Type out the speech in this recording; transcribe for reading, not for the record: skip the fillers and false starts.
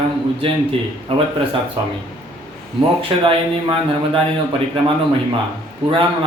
ઉજ્જૈનથી અવધ પ્રસાદ સ્વામી. મોક્ષદાયિની માં નર્મદાનીનો પરિક્રમાનો મહિમા પુરાણ.